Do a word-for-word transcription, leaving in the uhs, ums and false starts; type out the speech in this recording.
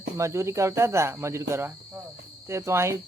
મજૂરી કરતા હતા, મજૂરી કરવા તે તો અહીં.